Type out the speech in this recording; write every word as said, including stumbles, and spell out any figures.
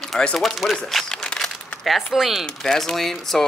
All right, so what's, what is this? Vaseline. Vaseline. So